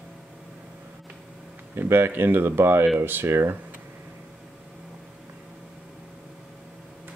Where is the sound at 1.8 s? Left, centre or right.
Right.